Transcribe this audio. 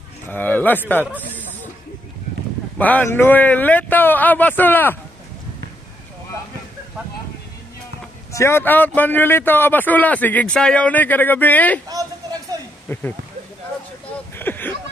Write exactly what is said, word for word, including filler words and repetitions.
Uh, last touch. Manuelito Abasula. Shout out Manuelito Abasula. Sigig sayaw ni kada gabi eh.